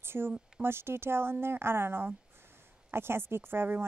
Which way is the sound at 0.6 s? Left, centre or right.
Right.